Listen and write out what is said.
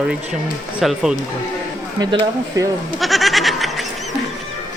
Storage yung cellphone ko. May dala akong film.